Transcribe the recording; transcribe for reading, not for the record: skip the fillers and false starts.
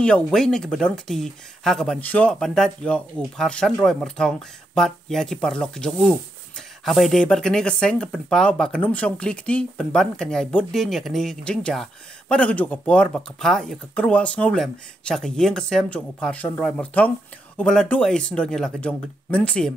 Ya wei na ki badon kti ha ka ban sho bandat yo u phar shan roi marthong bat ya ki parlok ki jong u. Habai de bat kene ka seng ka pen pau ba kanum song klik ti pen ban kanyai bodin ya kene jingja pada ke jo ka por ba ka pha ya ka krwa sngolem cha ka yeng ka sem jong u phar shan roi marthong u bala du ai sndon ya la ka jong mensim.